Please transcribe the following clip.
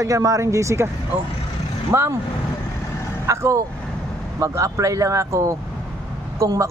Kay Maring Jessica. Oh, ma'am, ako mag-apply lang ako kung.